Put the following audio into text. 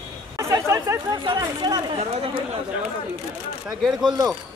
Gate खोल दो।